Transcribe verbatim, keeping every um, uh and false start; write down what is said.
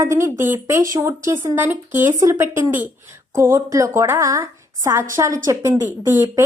దీపే shoot చేసిందని కేసులు పెట్టింది. కోర్టులో కూడా సాక్ష్యాలు చెప్పింది. దీపే.